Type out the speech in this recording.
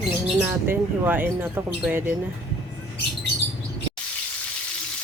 Ano natin, hiwain na to kung pwede na.